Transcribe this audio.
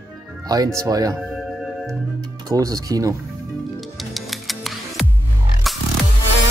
Ein Zweier. Großes Kino.